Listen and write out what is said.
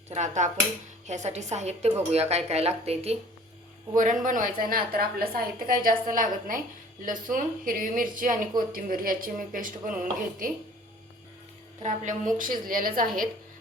तर आता आपण ह्यासाठी साहित्य बघूया काय काय लागतंय ती. वरण बनवायचं आहे ना, तर आपलं साहित्य काही जास्त लागत नाही. लसूण, हिरवी मिरची आणि कोथिंबीर याची मी पेस्ट बनवून घेते. तर आपल्या मूग शिजलेलेच आहेत.